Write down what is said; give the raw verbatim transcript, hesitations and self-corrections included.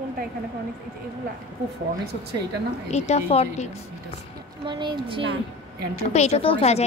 কোনটা এখানে ফর্নিক্স? এগুলা। আপু, ফর্নিক্স হচ্ছে এটা না? এই যে- এটা এই যে fornix। এটা, এটা। মানে যে না। Anterior এটা তো।